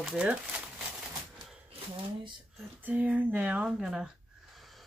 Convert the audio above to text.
Bit. Okay, set that there. Now I'm gonna